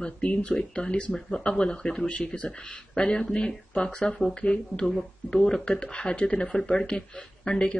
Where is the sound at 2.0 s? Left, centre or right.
Left.